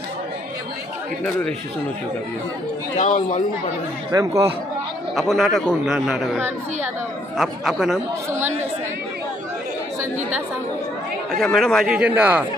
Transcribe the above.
कितना तो रजिस्ट्रेशन हो चुका है? क्या मालूम नहीं पड़ रहा। मैम को आपका ନାଁଟା କଣ? ନାଁଟା? ମାନସୀ यादव। आपका नाम? सुमन बेसरा। संजीता साहू। ଆଚ୍ଛା ମ୍ୟାଡ଼ାମ୍, ଆଜି ଯେନ୍ଟା।